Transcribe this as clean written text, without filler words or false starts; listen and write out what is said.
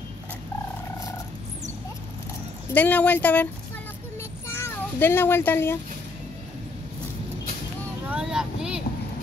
Den la vuelta, a ver. Den la vuelta, Lía. No, así.